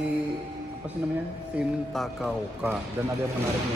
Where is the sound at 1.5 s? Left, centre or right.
Centre.